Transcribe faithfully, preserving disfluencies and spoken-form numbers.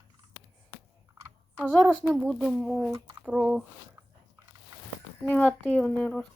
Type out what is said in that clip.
А зараз не будемо про негативне.